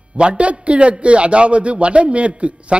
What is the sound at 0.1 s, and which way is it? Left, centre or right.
A man's voice, right.